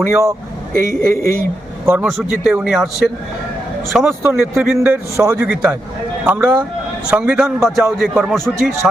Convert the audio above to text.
উনিও এই কর্মসূচিতে উনি আসছেন। সমস্ত নেতৃবৃন্দের সহযোগিতায় আমরা সংবিধান বাঁচাও যে কর্মসূচি।